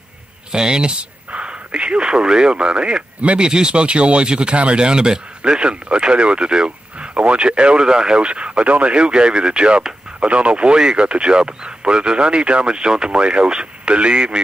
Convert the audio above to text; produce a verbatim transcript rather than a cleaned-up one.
Fairness. Are you for real, man, are you? Maybe if you spoke to your wife, you could calm her down a bit. Listen, I tell you what to do. I want you out of that house. I don't know who gave you the job. I don't know why you got the job. But if there's any damage done to my house, believe me,